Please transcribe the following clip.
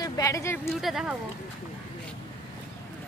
ব্যারেজের ভিউটা দেখাবো।